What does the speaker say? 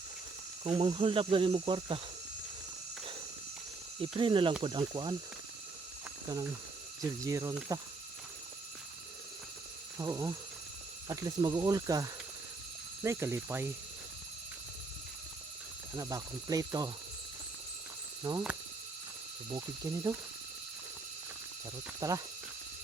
Kung mang-hold up gani mo kwarta, i-pray na lang pod ang kuan. Kanang jirjiron ta. Oo. At least mag-uol ka, nay kalipay. Kana ba kompleto? No? Bukid kini no? Charot, tara.